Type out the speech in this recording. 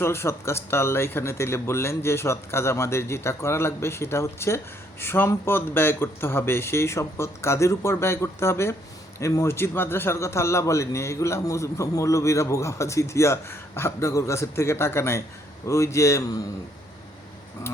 সৎ কাজটা আল্লাহ এখানে তাইলে বললেন যে সৎ কাজ আমাদের যেটা করা লাগবে সেটা হচ্ছে সম্পদ ব্যয় করতে হবে। সেই সম্পদ কাদের উপর ব্যয় করতে হবে? এই মসজিদ মাদ্রাসার কথা আল্লাহ বলেননি, এগুলা মৌলবীরা ভোগাবাজি দিয়া আপনাদের কাছের থেকে টাকা নেয়। ওই যে।